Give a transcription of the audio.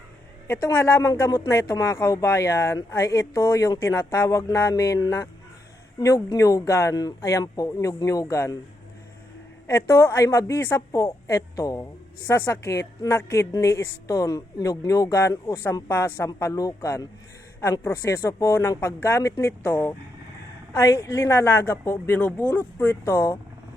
Itong halamang gamot na ito, mga kaubayan, ay ito yung tinatawag namin na nyugnyugan. Ayan po, nyugnyugan. Ito ay mabisa po ito sa sakit na kidney stone, nyugnyugan o sampa-sampalukan. Ang proseso po ng paggamit nito ay linalaga po, binubunot po ito.